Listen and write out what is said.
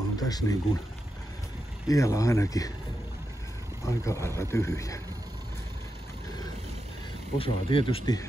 On tässä niin kuin vielä ainakin aika lailla tyhjä. Osaa tietysti.